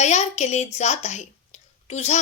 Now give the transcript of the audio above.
तयार केले जात आहे. तुझा.